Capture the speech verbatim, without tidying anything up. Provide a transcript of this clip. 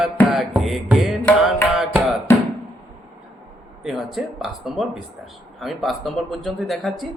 তা ঘে ঘে না না কা। এই হচ্ছে পাঁচ নম্বর বিস্তার। আমি পাঁচ নম্বর পর্যন্তই দেখাচ্ছি।